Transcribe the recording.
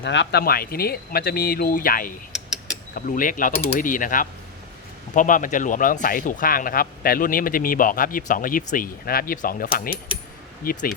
นะครับแต่ใหม่ทีนี้มันจะมีรูใหญ่ กับรูเล็กเราต้องดูให้ดีนะครับ เพราะว่ามันจะหลวมเราต้องใส่ให้ถูกข้างนะครับ แต่รุ่นนี้มันจะมีบอกครับ22กับ24นะครับ22เดี๋ยวฝั่งนี้ 24